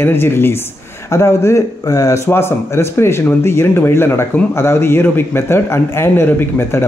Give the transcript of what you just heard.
Energy release. அதாவது சுவாசம், respiration வந்து இரண்டு வழியில் நடக்கும். அதாவது aerobic method and anaerobic method.